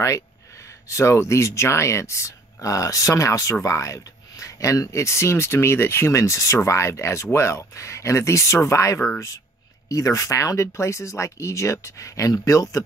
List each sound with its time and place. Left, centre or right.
0.0 s speech: left